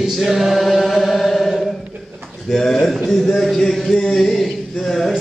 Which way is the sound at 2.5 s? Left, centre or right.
Centre.